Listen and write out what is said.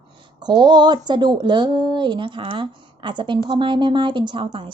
โคตรจะดุเลยนะคะ อาจจะเป็นพ่อไม้แม่ไม้เป็นชาวต่าง